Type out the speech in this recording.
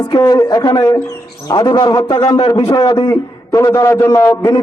আজকে এখানে আদিবার হত্যাকাণ্ডের বিষয় আদি তুলে ধরার জন্য।